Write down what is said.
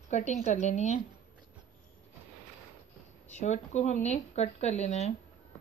Cutting कर लेनी है। शर्ट को हमने कट कर लेना है।